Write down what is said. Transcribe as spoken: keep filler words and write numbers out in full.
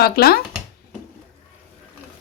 பார்க்கலாம்.